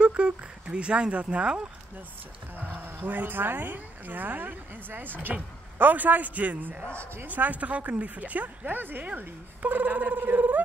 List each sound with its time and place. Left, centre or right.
0.0 s speech: right
2.5 s speech: right